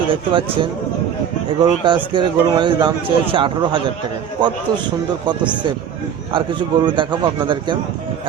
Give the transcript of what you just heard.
দেখতে পাচ্ছেন এই গরুটা আজকের গরু মালিক দাম চেয়েছে 18,000 টাকা। কত সুন্দর, কত সেফ। আর কিছু গরু দেখাবো আপনাদেরকে।